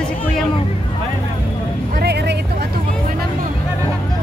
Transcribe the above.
Si kuya mo. Aray, aray, ito, ato, wala mo.